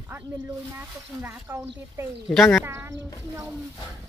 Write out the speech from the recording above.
អត់មានលុយណាទុកសម្រាប់កូនទៀតទេ។ អញ្ចឹង តានាងខ្ញុំ។